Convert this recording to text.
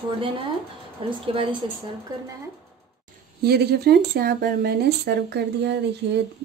छोड़ देना है और उसके बाद इसे सर्व करना है। ये देखिए फ्रेंड्स, यहाँ पर मैंने सर्व कर दिया। देखिए।